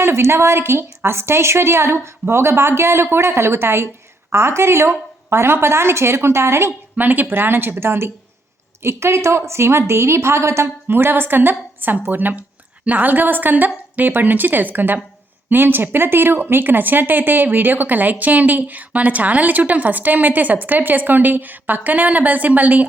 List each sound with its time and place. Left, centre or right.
0.0 s a woman's voice: right
6.9 s a woman's voice: right
10.8 s a woman's voice: right